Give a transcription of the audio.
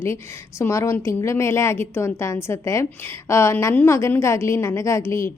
ಸುಮಾರು ಒಂದು ತಿಂಗಳ ಮೇಲೆ ಆಗಿತ್ತು ಅಂತ ಅನಿಸುತ್ತೆ. ನನ್ನ ಮಗನಿಗಾಗಲಿ ನನಗಾಗಲಿ.